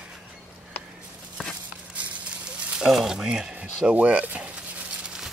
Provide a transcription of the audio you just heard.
Oh man, it's so wet.